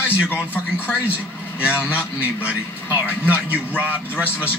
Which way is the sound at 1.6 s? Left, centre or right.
Centre.